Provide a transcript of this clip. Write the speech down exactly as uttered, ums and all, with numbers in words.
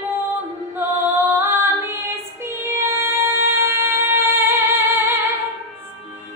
Mundo a mis pies.